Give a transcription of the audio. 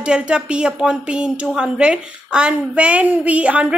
Delta P upon P into 100, and when we 100